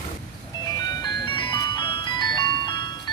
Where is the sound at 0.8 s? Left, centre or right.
Centre.